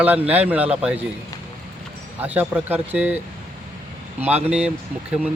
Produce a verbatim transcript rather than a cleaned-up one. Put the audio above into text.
न्याय मिळाला पाहिजे, अशा प्रकारचे मागणी मुख्यमंत्री.